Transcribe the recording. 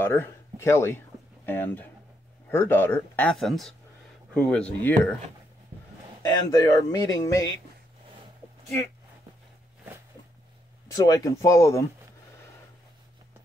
Daughter, Kelly, and her daughter, Athens, who is a year, and they are meeting me so I can follow them.